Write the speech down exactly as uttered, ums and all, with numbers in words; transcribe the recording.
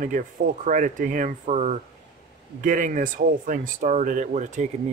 To give full credit to him for getting this whole thing started. It would have taken me